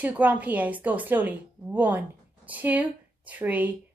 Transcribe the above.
Two grand pliés. Go slowly. 1, 2, 3,